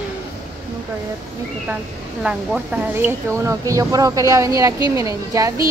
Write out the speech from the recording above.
Nunca había visto tan langostas así, es que uno aquí, yo por eso quería venir aquí, miren, ya di.